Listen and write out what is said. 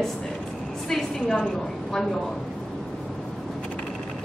Is dit 16 Januarie vanjaar.